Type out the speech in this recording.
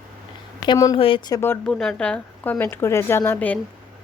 কেমন হয়েছে বটবুনাটা কমেন্ট করে জানাবেন।